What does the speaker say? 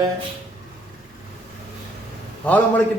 ಹಾಳು ಮೊಳಕೆ.